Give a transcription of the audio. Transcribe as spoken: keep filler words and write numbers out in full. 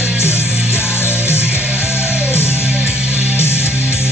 (no speech)